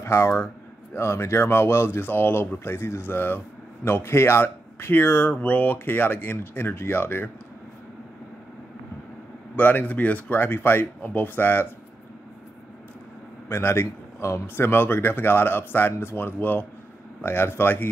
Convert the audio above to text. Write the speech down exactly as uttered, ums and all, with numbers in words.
Power. Um, and Jeremiah Wells just all over the place. He's just, uh, you know, chaotic, pure, raw, chaotic en- energy out there. But I think it's gonna be a scrappy fight on both sides. And I think um, Sam Ellsberg definitely got a lot of upside in this one as well. Like, I just feel like he.